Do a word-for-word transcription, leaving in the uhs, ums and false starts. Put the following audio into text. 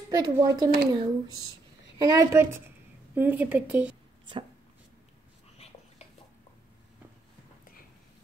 Put white in my nose. And I put, put this. Zo.